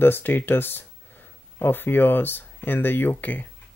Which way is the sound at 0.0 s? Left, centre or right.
Left.